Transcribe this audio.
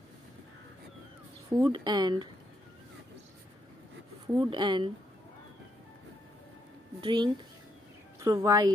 Food and drink provide.